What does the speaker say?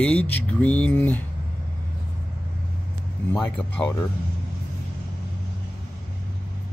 Sage green mica powder.